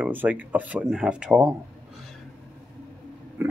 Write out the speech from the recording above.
It was like a foot and a half tall.